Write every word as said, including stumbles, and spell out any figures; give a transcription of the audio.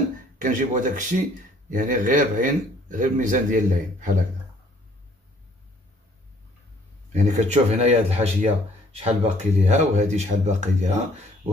كنجيبو هذاك الشيء يعني غير بعين، غير الميزان ديال العين بحال هكذا. يعني كتشوف هنايا هاد الحاشية شحال باقي ليها وهذه شحال باقي ليها.